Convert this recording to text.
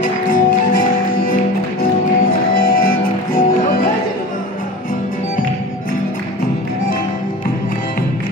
(no speech)